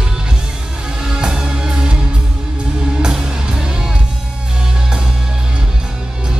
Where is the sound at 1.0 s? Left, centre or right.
Centre.